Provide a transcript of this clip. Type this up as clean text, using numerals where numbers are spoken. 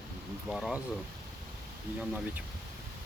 Два рази. І я навіть.